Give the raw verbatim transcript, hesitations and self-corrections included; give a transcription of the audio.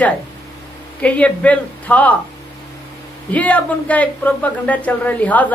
जाए कि ये बिल था। ये अब उनका एक प्रोपागंडा चल रहा है, लिहाजा।